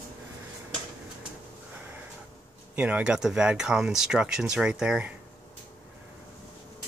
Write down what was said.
You know, I got the Vadcom instructions right there.